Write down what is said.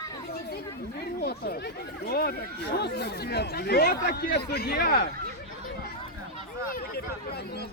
Що таке? Що таке, суддя?